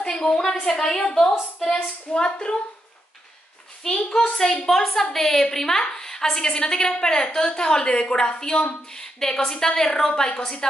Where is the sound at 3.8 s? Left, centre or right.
Left.